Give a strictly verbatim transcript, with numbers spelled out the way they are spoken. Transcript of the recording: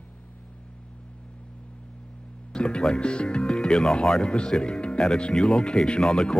The place. In the heart of the city, at its new location on the corner.